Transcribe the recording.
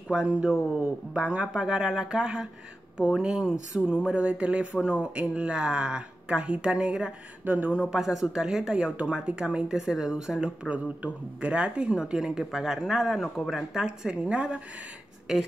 Cuando van a pagar a la caja, ponen su número de teléfono en la cajita negra donde uno pasa su tarjeta y automáticamente se deducen los productos gratis. No tienen que pagar nada, no cobran taxes ni nada.